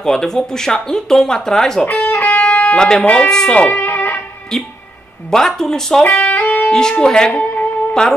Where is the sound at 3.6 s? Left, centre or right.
Left.